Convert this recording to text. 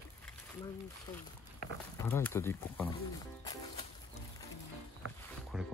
あ、ライトでいこうかな。これ。